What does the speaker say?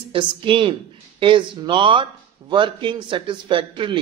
Scheme is not working satisfactorily.